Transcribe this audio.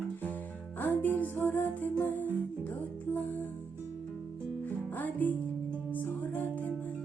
А біль згоратиме дотла, а біль згоратиме.